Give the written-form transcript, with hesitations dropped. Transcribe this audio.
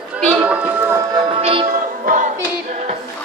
Piep, piep, piep.